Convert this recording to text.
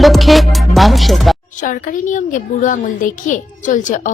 লক্ষ্যে মানুষের সরকারি নিয়মকে বুড়ো আঙুল দেখিয়ে চলছে।